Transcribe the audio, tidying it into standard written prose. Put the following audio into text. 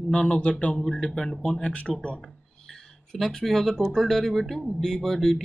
None of the term will depend upon x2 dot. So next we have the total derivative, d by dt.